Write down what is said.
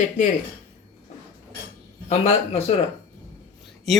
ಚಟ್ನಿ ರೀ, ಮೊಸರು. ಈ.